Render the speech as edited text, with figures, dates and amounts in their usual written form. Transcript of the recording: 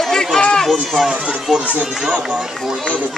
Out across the 45 to the 47-yard line for another.